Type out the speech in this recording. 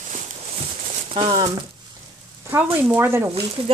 Probably more than a week ago.